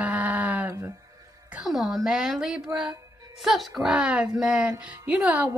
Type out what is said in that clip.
Come on, man, Libra. Subscribe, man. You know I